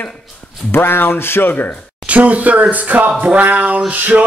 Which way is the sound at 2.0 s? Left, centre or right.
Right.